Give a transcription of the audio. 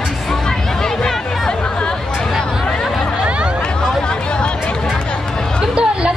Chúng tôi là.